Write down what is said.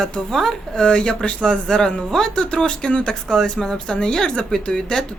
Товар. Я прийшла заранувато трошки, ну так склались в мене обставини. Я ж запитую, де тут.